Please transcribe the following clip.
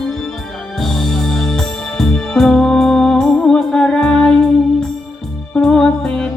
กลัวอะไร กลัวเศรษ